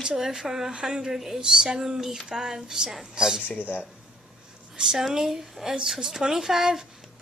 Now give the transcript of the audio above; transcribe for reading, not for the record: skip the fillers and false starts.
Away from 100 is 75 cents. How do you figure that? 70, it was 25.